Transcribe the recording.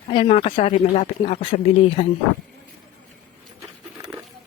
Ayan mga kasari, malapit na ako sa bilihan.